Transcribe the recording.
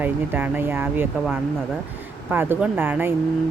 കഴിഞ്ഞിട്ടാണ് ഈ ആവിയൊക്കെ വന്നത്. അപ്പം അതുകൊണ്ടാണ്.